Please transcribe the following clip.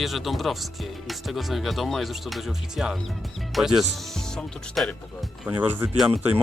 Jerzy Dąbrowskiej i z tego co mi wiadomo jest już to dość oficjalne. Tak jest. Są tu cztery pokoje. Ponieważ wypijamy tutaj.